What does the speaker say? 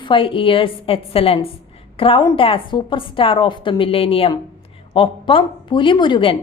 5 years excellence, crowned as super star of the millennium. ഒപ്പം പുലിമുരുകൻ.